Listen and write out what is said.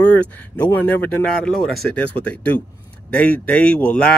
Words, no one ever denied the Lord. I said, that's what they do. They will lie.